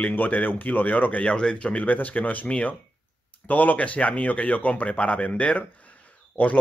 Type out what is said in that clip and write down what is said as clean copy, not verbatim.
Lingote de 1 kilo de oro, que ya os he dicho mil veces que no es mío. Todo lo que sea mío que yo compre para vender, os lo